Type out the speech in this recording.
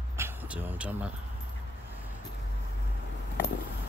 Do you know what I'm talking about?